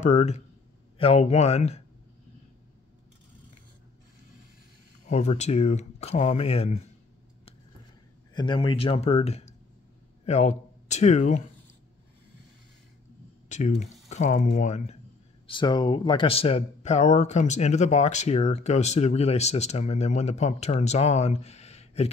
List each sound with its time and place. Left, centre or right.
0.0 s speech: left
5.0 s speech: left
8.4 s speech: left
13.5 s speech: left
15.4 s speech: left